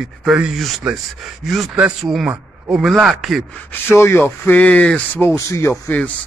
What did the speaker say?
Very useless. Useless woman. Omila Akim, show your face. We will see your face.